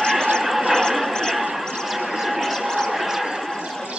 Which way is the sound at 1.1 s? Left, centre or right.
Centre.